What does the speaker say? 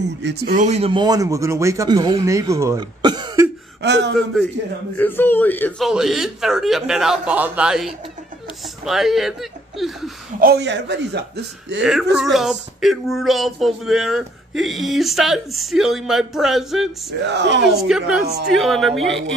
It's early in the morning. We're gonna wake up the whole neighborhood. It's only 8:30. I've been up all night slaying. Oh yeah, everybody's up. And Rudolph over there, he started stealing my presents. He just kept on stealing them.